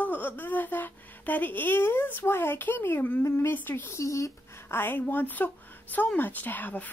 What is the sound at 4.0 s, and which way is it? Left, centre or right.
Speech, left.